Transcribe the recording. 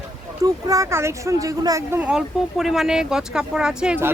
টুকরা কালেকশন, যেগুলো একদম অল্প পরিমাণে গজ কাপড় আছে, এগুলো।